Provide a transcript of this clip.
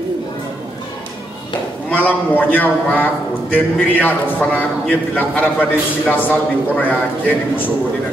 Mala mɔɲaw ma o tɛ miiriya dɔ fana ɲɛ bila adamaden si la salle nin kɔnɔ yan, cɛ ni muso o de.